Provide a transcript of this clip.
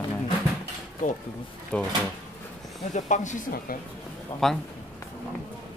또 어떤? 또. 이제 빵 시스 갈까요? 빵?